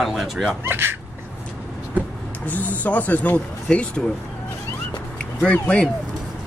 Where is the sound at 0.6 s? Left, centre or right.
Right.